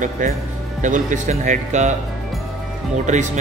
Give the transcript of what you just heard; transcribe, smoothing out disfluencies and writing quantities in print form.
Product है। Double piston head का motor इसमें।